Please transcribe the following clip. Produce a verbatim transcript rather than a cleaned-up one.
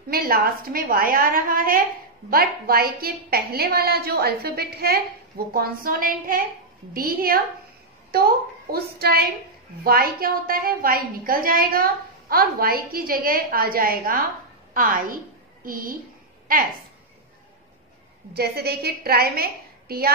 में लास्ट में Y आ रहा है, बट Y के पहले वाला जो अल्फाबेट है वो कॉन्सोनेंट है, D here, तो उस टाइम Y क्या होता है, Y निकल जाएगा और Y की जगह आ जाएगा I E S। जैसे देखिए ट्राई में टी।